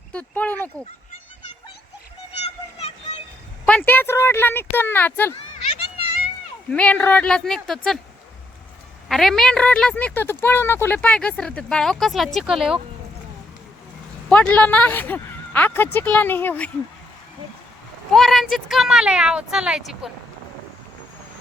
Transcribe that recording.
तू पळू नको, पण त्याच रोडला निघतो ना. चल, मेन रोडलाच निघतो, चल. अरे, मेन रोडलाच निघतो, तू पळू नको, लय पाय घसरत बाळा. ओ, कसला चिखल आहे. ओ, पडलं ना, अख्खा चिखलाने हे होईल. पोरांचीच कमाल आहे आहो चलायची पण.